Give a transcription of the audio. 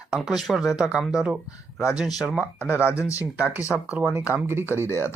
અંકલેશ્વર રહેતા કામદારો રાજન શર્મા અને રાજનસિંહ ટાંકી સાફ કરવાની કામગીરી કરી રહ્યા હતા.